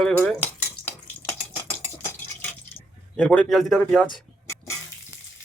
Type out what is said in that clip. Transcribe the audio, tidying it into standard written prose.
এভাবে। এরপরে পেঁয়াজ দিতে হবে, পেঁয়াজ।